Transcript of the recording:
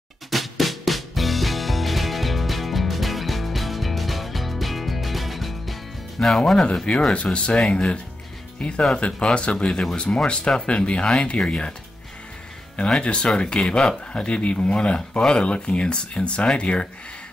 Now, one of the viewers was saying that he thought that possibly there was more stuff in behind here yet. And I just sort of gave up. I didn't even want to bother looking inside here.